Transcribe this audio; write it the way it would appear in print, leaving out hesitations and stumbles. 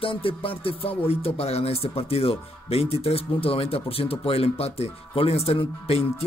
Parte favorito para ganar este partido, 23.90% por el empate. Kolín está en un